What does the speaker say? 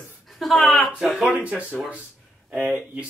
So according to a source, you